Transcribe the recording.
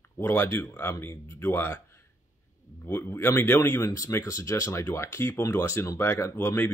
What do I do? I mean, they don't even make a suggestion like, do I keep them? Do I send them back? Well, maybe.